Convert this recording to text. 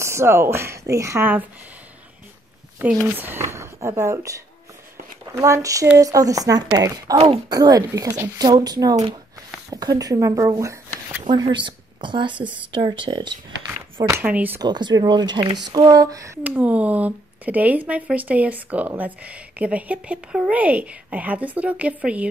So they have things about lunches. Oh, the snack bag. Oh, good, because I don't know. I couldn't remember when her classes started for Chinese school, because we enrolled in Chinese school. Oh, today's my first day of school. Let's give a hip hip hooray. I have this little gift for you.